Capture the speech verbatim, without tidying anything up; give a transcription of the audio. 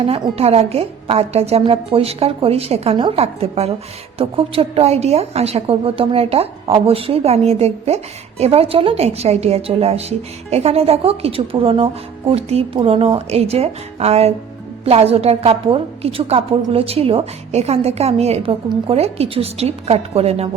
উঠার আগে পাটা যে আমরা পরিষ্কার করি সেখানেও রাখতে পারো। তো খুব ছোট্ট আইডিয়া, আশা করব তোমরা এটা অবশ্যই বানিয়ে দেখবে। এবার চলো নেক্সট আইডিয়া চলে আসি। এখানে দেখো কিছু পুরনো কুর্তি, পুরনো এই যে আর প্লাজোটার কাপড়, কিছু কাপড়গুলো ছিল, এখান থেকে আমি এরকম করে কিছু স্ট্রিপ কাট করে নেব।